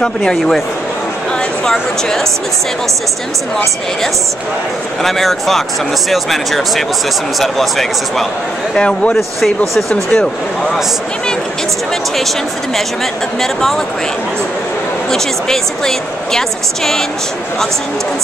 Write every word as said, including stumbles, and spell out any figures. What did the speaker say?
Company are you with? I'm Barbara Jost with Sable Systems in Las Vegas. And I'm Eric Fox. I'm the sales manager of Sable Systems out of Las Vegas as well. And what does Sable Systems do? We make instrumentation for the measurement of metabolic rate, which is basically gas exchange, oxygen